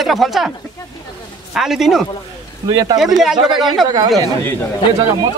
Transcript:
यत्रो फल्छ आलु दिनु। लु यता। केपीले आलु रोपेको होइन? यो जग्गा।